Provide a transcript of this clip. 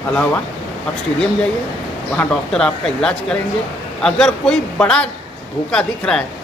अलावा आप स्टेडियम जाइए, वहाँ डॉक्टर आपका इलाज करेंगे। अगर कोई बड़ा धोखा दिख रहा है।